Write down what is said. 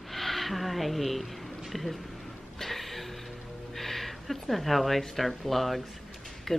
Hi. That's not how I start vlogs. Good.